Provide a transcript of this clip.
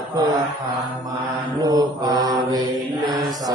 Sabbadhammānubhāvena